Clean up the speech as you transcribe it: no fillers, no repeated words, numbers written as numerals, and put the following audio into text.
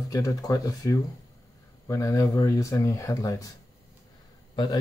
Gathered quite a few when I never use any headlights. But I